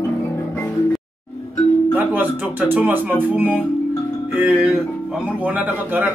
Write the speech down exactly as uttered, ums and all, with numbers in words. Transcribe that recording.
That was Doctor Thomas Mapfumo. Vamuri kuona takagara.